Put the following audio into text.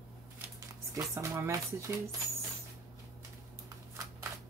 Let's get some more messages.